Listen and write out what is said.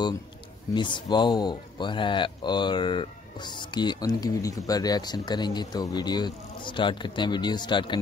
Miss wow पर है और उसकी उनकी वीडियो पर रिएक्शन करेंगे। तो वीडियो स्टार्ट करते हैं। वीडियो स्टार्ट करने।